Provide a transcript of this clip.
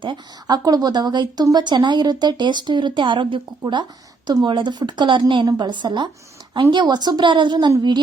ಹಾಕ್ಕೊಳ್ಬೋದು. ಅವಾಗ ಇದು ತುಂಬ ಚೆನ್ನಾಗಿರುತ್ತೆ, ಟೇಸ್ಟು ಇರುತ್ತೆ, ಆರೋಗ್ಯಕ್ಕೂ ಕೂಡ ತುಂಬ ಒಳ್ಳೆಯದು. ಫುಡ್ ಕಲರ್ನೇ ಏನು ಬಳಸಲ್ಲ. ಹಂಗೆ ಹೊಸಬ್ರು ಯಾರಾದರೂ ನನ್ನ ವಿಡಿಯೋ.